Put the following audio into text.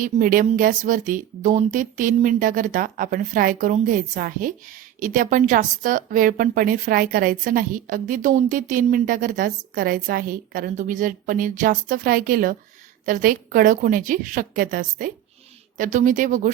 Medium गॅसवरती 2 ते 3 मिनटाकरता आपण फ्राय करून घ्यायचं आहे. इथे आपण जास्त वेळ पण पनीर फ्राय करायचं नाही, अगदी 2 ते 3 मिनटाकरताच करायचं आहे, कारण तुम्ही जर पनीर जास्त फ्राय केलं तर ते कडक होण्याची शक्यता असते. तर तुम्ही ते बघू.